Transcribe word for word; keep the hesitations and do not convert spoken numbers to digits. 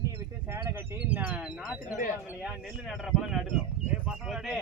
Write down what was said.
தண்ணியை விட்டு சேடை கட்டி நா- நாத்து நடுவாங்க இல்லையா, நெல் நடுறப்பெல்லாம் நடணும். ஓகே.